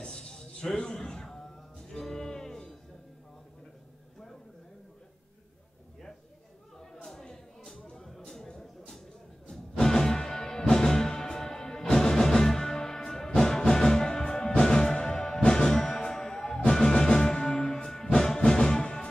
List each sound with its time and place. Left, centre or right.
0.0 s music: centre
7.1 s a sound: centre
9.5 s music: centre